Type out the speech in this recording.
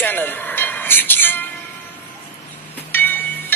Channel.